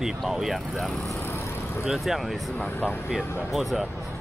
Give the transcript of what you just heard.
理保养这样子。我觉得这样也是蛮方便的，或者。